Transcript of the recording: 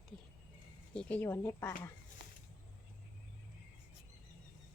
พี่ก็โยนให้ปลา